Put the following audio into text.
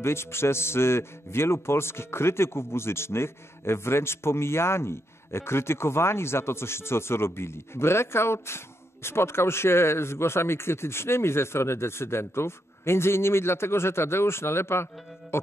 Być przez wielu polskich krytyków muzycznych wręcz pomijani, krytykowani za to, co robili. Breakout spotkał się z głosami krytycznymi ze strony decydentów, między innymi dlatego, że Tadeusz Nalepa